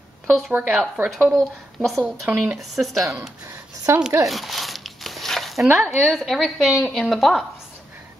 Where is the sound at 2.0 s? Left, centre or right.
Right.